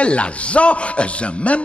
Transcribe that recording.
לזו, זמן.